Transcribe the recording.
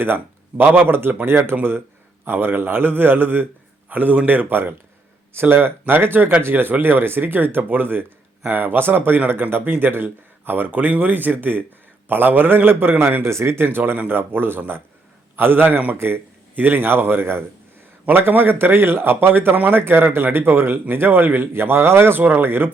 தான் பாபா படத்தில் பணியாற்றும் போது அவர்கள் அழுது அழுது அழுது கொண்டே இருப்பார்கள். சில நகைச்சுவை காட்சிகளை சொல்லி அவரை சிரிக்க வைத்த பொழுது வசனப்பதிவு நடக்கும் டப்பிங் தியேட்டரில் அவர் குலுங்கி சிரித்து, பல வருடங்களுக்கு பிறகு நான் இன்று சிரித்தேன் சோழன் என்று அப்பொழுது சொன்னார். அதுதான் நமக்கு இதில் ஞாபகம் இருக்காது. வழக்கமாக திரையில் அப்பாவித்தனமான கேரக்டரில் நடிப்பவர்கள் நிஜ வாழ்வில் யமகாதக சூரர்களாக.